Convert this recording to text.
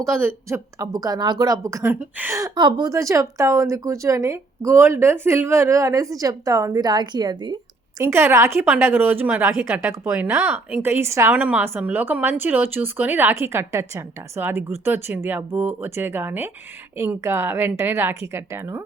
అబ్బుకా నాకు కూడా అబ్బుకా అబ్బుతో చెప్తా ఉంది కూర్చొని. గోల్డ్, సిల్వర్ అనేసి చెప్తా ఉంది రాఖీ అది. ఇంకా రాఖీ పండగ రోజు మనం రాఖీ కట్టకపోయినా, ఇంకా ఈ శ్రావణ మాసంలో ఒక మంచి రోజు చూసుకొని రాఖీ కట్టొచ్చంట. సో, అది గుర్తొచ్చింది అబ్బు వచ్చేగానే ఇంకా వెంటనే రాఖీ కట్టాను.